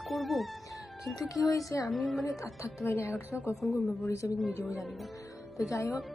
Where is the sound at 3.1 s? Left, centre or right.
Left.